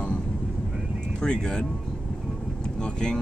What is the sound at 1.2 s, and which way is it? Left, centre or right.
Speech, centre.